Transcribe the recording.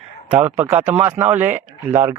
Tapos pagka tumaas na uli, larga.